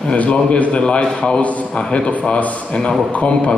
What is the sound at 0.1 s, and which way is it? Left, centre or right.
A man's voice, left.